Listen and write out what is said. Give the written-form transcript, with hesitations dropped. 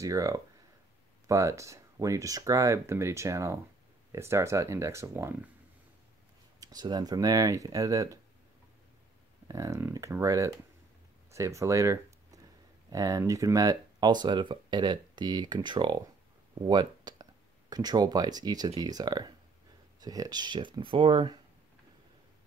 0, but when you describe the MIDI channel, it starts at index of 1. So then from there, you can edit it, and you can write it, save it for later, and you can also edit the control, what control bytes each of these are. So hit Shift and 4.